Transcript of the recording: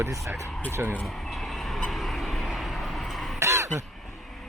This mission.